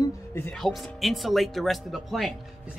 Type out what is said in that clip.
Is it helps insulate the rest of the plant.